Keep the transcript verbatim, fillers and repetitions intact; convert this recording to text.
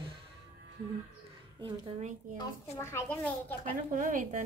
එහෙම තමයි කියන්නේ. ඇස් වහලා මේකට. කන්න පුළුවන් වෙයිද?